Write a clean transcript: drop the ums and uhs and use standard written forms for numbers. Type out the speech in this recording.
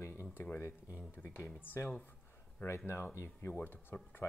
Integrated into the game itself. Right now, if you were to try